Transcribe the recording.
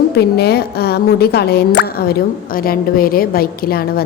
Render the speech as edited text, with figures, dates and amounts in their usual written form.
പിന്നെ മുടി കളയുന്ന അവരും രണ്ടുപേര് ബൈക്കിലാണ്.